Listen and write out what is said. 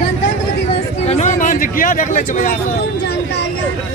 गणतंत्र दिवस के केना मान छै, किया देखले छै भैया सब? जानकारियाँ।